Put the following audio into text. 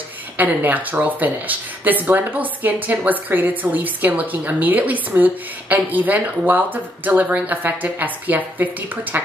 and a natural finish. This blendable skin tint was created to leave skin looking immediately smooth and even while delivering effective SPF 50 protection.